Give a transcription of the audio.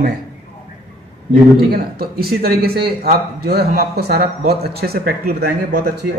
है, ठीक है ना। तो इसी तरीके से आप जो है हम आपको सारा बहुत अच्छे से प्रैक्टिकल बताएंगे, बहुत अच्छी।